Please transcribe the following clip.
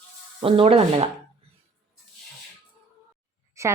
ഒന്നുകൂടെ നല്ലതാണ്.